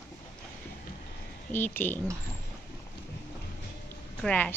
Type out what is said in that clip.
Eating grass.